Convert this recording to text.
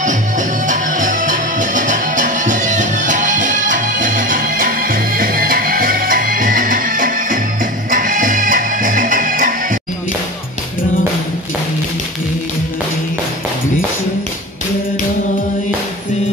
വിശുദ്ധനായ.